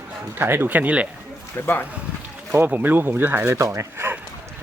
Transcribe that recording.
ผมถ่ายให้ดูแค่นี้แหละ บ๊ายบาย เพราะว่าผมไม่รู้ว่าผมจะถ่ายอะไรต่อไง